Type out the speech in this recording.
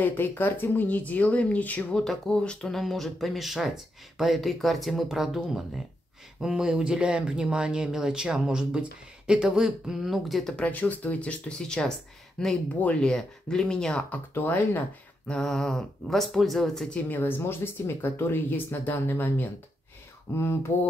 Этой карте мы не делаем ничего такого, что нам может помешать. По этой карте мы продуманы. Мы уделяем внимание мелочам. Может быть, это вы, ну, где-то прочувствуете, что сейчас наиболее для меня актуально воспользоваться теми возможностями, которые есть на данный момент. По